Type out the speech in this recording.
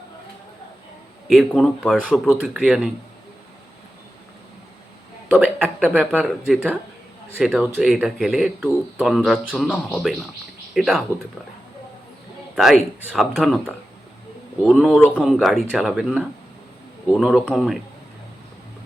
এর কোনো পার্শ্ব প্রতিক্রিয়া নেই। তবে একটা ব্যাপার যেটা, সেটা হচ্ছে এটা খেলে একটু তন্দ্রাচ্ছন্ন হবে না, এটা হতে পারে। তাই সাবধানতা, কোনো রকম গাড়ি চালাবেন না, কোনো রকম।